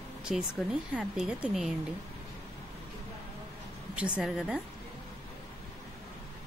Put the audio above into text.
చేసుకొని హ్యాపీగా తినేయండి. చూసారు కదా.